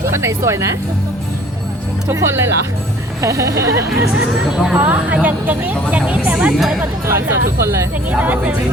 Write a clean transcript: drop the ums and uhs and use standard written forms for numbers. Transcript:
คนไหนสวยนะ ทุกคนเลยเหรอ อ๋ออย่างนี้แปลว่าสวยกว่าทุกคน สวยทุกคนเลย อย่างนี้แปลว่าสวย